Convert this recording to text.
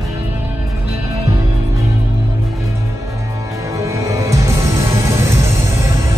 (no speech)